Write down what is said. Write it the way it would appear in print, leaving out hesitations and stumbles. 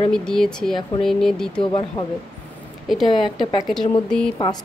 আমি দিয়েছি, এখন এই নিয়ে দ্বিতীয়বার হবে। এটা একটা প্যাকেটের মধ্যেই 5।